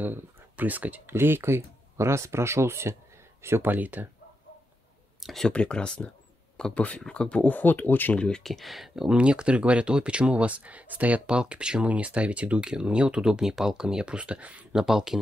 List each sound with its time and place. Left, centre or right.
0.0 s speech: right
1.1 s speech: right
3.6 s speech: right
5.2 s speech: centre
5.5 s speech: centre
8.2 s speech: centre
9.1 s speech: centre
14.7 s speech: centre